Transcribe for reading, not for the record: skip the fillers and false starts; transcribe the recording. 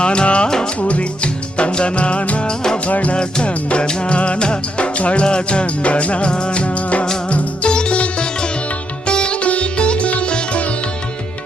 నానాపురి తందనానా భళ తందనానా భళ తందనానా.